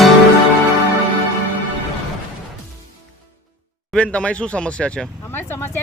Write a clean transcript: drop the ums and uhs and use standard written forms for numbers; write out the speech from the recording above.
બેન, તમારી શું સમસ્યા છે? અમારી સમસ્યા.